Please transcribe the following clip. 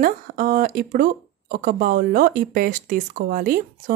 ఇప్పుడు ఒక బౌల్లో ఈ పేస్ట్ తీసుకోవాలి. సో